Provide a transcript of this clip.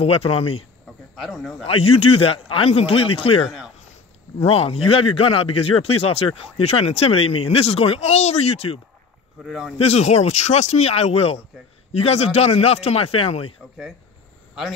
A weapon on me. Okay, I don't know that. You do that. I'm completely clear. Wrong. Okay. You have your gun out because you're a police officer. You're trying to intimidate me, and this is going all over YouTube. Put it on. This is horrible. Trust me, I will. Okay. You guys have done enough to my family. Okay. I don't.